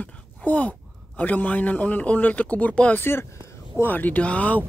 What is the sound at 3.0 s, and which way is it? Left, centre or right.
Speech, left.